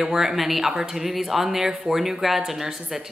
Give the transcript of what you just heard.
There weren't many opportunities on there for new grads or nurses that